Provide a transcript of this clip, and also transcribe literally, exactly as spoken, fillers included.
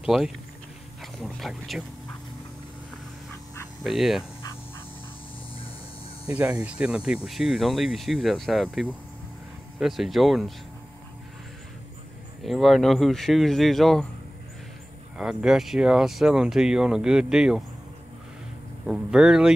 Play? I don't want to play with you. But yeah. He's out here stealing people's shoes. Don't leave your shoes outside, people. Especially Jordans. Anybody know whose shoes these are? I got you. I'll sell them to you on a good deal. Very